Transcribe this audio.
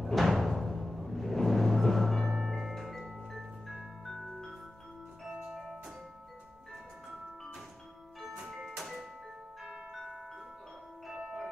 (no speech)